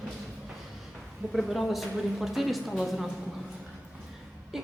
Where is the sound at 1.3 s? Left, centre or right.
Centre.